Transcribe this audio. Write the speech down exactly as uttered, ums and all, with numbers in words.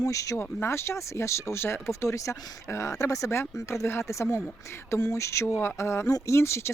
Що в наш час, я ж вже повторюся, е, треба себе продвигати самому, тому що е, ну, інші.